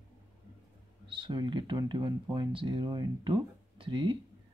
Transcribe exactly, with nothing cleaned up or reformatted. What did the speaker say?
So we'll get twenty-one point zero into three.